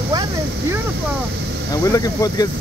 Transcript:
The weather is beautiful. And we're looking forward to get